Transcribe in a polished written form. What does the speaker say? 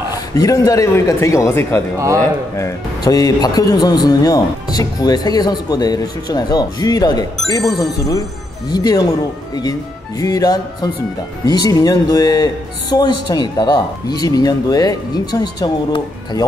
이런 자리에 보니까 되게 어색하네요. 네. 네. 저희 박효준 선수는요, 19회 세계선수권 대회를 출전해서 유일하게 일본 선수를 2대 0으로 이긴 유일한 선수입니다. 22년도에 수원시청에 있다가 22년도에 인천시청으로 다.